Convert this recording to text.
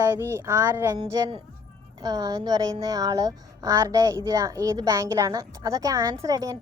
അതായത് ഈ ആർ രഞ്ജൻ എന്ന് പറയുന്ന ആൾ ആരുടെ ഇതിലാണ്, ഏത് ബാങ്കിലാണ്, അതൊക്കെ ആൻസറായിട്ട് ഞാൻ.